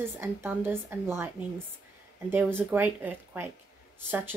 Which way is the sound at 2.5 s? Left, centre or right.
Centre.